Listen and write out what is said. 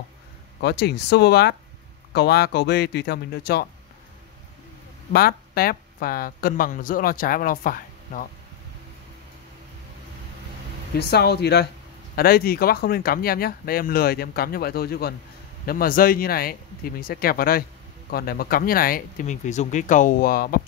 Có chỉnh super bass, cầu A, cầu B tùy theo mình lựa chọn. Bass, tép và cân bằng giữa loa trái và loa phải. Đó. Phía sau thì đây. Ở đây thì các bác không nên cắm như em nhé. Đây em lười thì em cắm như vậy thôi, chứ còn nếu mà dây như này ấy, thì mình sẽ kẹp vào đây. Còn để mà cắm như này ấy, thì mình phải dùng cái cầu bắp.